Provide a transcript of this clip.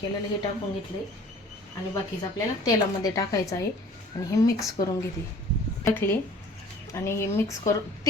केलेलं हे टाकून घेतले आणि बाकीचं आपल्याला तेलामध्ये टाकायचं आहे आणि हे मिक्स करून घेते. टाकले आणि हे मिक्स करून.